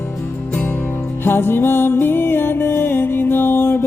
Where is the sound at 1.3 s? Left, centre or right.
Left.